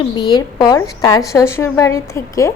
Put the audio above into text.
বিয়ের পর তার শ্বশুর বাড়ি থেকে।